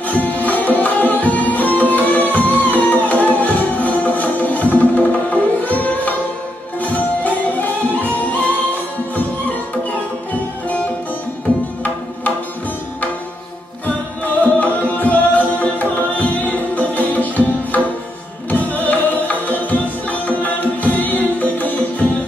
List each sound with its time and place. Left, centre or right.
0.1 s tabla: left
3.3 s music: left
14.4 s music: left